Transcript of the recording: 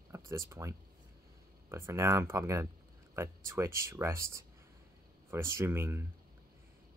Up to this point. But for now, I'm probably gonna let Twitch rest for the streaming.